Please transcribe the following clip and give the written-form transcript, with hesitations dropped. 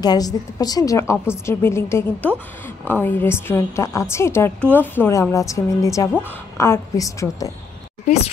Garage দেখতে পাচ্ছেন, যার অপোজিটের বিল্ডিংটা কিন্তু ওই রেস্টুরেন্টটা আছে। এটার 12 ফ্লোরে আমরা আজকে মেনলি যাব আর্ক বিস্ট্রোতে।